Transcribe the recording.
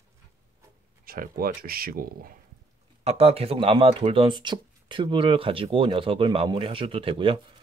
잘 꼬아주시고, 아까 계속 남아 돌던 수축 튜브를 가지고 녀석을 마무리 하셔도 되고요.